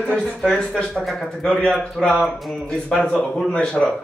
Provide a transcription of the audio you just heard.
To jest też taka kategoria, która jest bardzo ogólna i szeroka.